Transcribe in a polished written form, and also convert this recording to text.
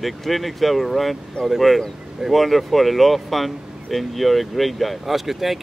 The clinics that we ran were wonderful, a lot of fun, and you're a great guy. Oscar, thank